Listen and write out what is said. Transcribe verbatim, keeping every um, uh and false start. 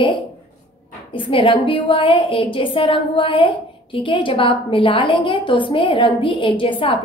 इसमें रंग भी हुआ है, एक जैसा रंग हुआ है, ठीक है। जब आप मिला लेंगे तो उसमें रंग भी एक जैसा आप।